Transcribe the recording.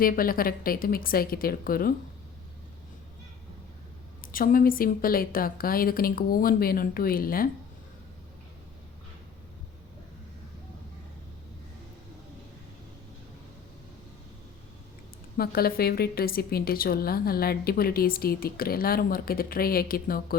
ಇದೇ ಕರೆಕ್ಟ್ ಆಯ್ತು ಮಿಕ್ಸ್ ಹಾಕಿ ತಿಳ್ಕೊರು. ಚೊಮ್ಮೆ ಸಿಂಪಲ್ ಐತ ಅಕ್ಕ, ಇದಕ್ಕೆ ನಿಂಗೆ ಓವನ್ ಬೇನುಂಟು ಇಲ್ಲ. ಮಕ್ಕಳ ಫೇವ್ರೇಟ್ ರೆಸಿಪಿ ಇಂಟೆ ಚೊಲ್ಲ, നല്ല ಅಡ್ಡಿಪೊಲಿ ಟೇಸ್ಟಿ ತಿಕ್ಕ್ರೆ. ಎಲ್ಲರೂ ಮರ್ಕ ಇದು ಟ್ರೈ ಹಾಕಿತ್ತು ನೋಕು.